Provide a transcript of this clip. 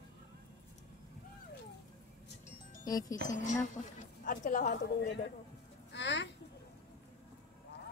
ये खींचेंगे ना फोटो। और चलो हाथ गुंगे देखो। हाँ।